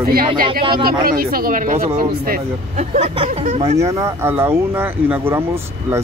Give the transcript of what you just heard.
Ya, compromiso, gobernador, con usted. Mañana a la 1 inauguramos la